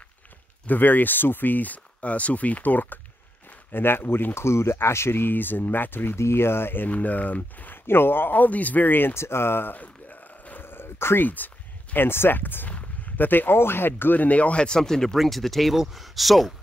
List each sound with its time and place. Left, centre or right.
0.7 s speech: left
4.5 s speech: left
6.1 s speech: left
6.9 s speech: left
7.8 s speech: left
9.2 s speech: left
9.8 s a sound: left
10.6 s a sound: left
11.2 s speech: left; by 16.5 s centre